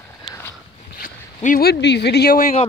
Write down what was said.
We would be videoing on